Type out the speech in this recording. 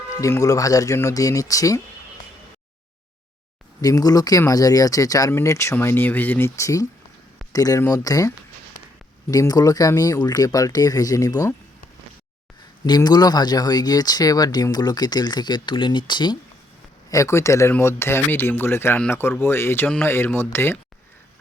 ডিমগুলো ভাজার জন্য দিয়ে নিচ্ছি। ডিমগুলোকে মাঝারি আঁচে 4 মিনিট সময় নিয়ে ভেজে নিচ্ছি তেলের মধ্যে। ডিমগুলোকে আমি উল্টে পাল্টে ভেজে নিব। ডিমগুলো ভাজা হয়ে গিয়েছে, এবার ডিমগুলোকে তেল থেকে তুলে নিচ্ছি। একই তেলের মধ্যে আমি ডিমগুলোকে রান্না করব, এজন্য এর মধ্যে